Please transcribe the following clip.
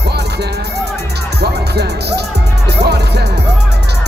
Party time. Party time. It's party time.